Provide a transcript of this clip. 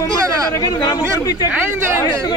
మీరు న్యాయం చేయండి.